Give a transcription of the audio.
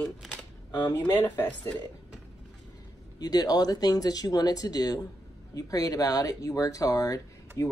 You manifested it. You did all the things that you wanted to do. You prayed about it. You worked hard. You